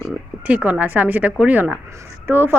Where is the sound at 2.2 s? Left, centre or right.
Right.